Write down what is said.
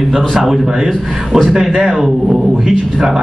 Dando saúde para isso. Você tem uma ideia, o ritmo de trabalho.